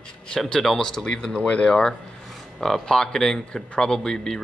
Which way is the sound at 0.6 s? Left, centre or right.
Centre.